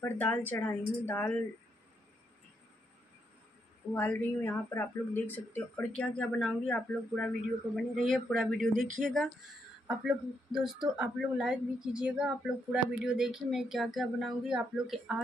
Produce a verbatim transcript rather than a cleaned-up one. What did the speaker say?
पर दाल चढ़ाई हूँ, दाल उबाल रही हूँ। यहाँ पर आप लोग देख सकते हो। और क्या क्या बनाऊंगी आप लोग पूरा वीडियो को बने रहिए, पूरा वीडियो देखिएगा आप लोग। दोस्तों आप लोग लाइक भी कीजिएगा, आप लोग पूरा वीडियो देखिए मैं क्या क्या बनाऊंगी आप लोग के। आज।